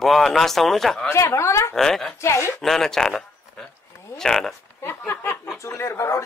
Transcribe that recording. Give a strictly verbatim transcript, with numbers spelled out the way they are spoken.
वाह नाश्ता होनु चा? चाय बनाउला? हैं? चाय? ना ना चाना चाना। चुगलेर।